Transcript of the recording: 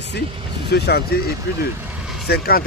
Ici, sur ce chantier, et plus de 50.